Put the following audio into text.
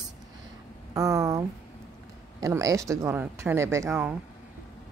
And I'm actually going to turn that back on.